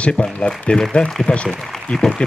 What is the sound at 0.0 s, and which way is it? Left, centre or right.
Speech, left.